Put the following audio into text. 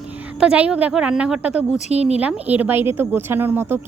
তো যাই হোক, দেখো রান্নাঘরটা তো গুছিয়ে নিলাম, এর বাইরে তো গোছানোর মতো।